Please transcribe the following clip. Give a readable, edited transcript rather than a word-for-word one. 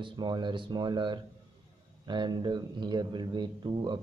Smaller, smaller, and here will be 2.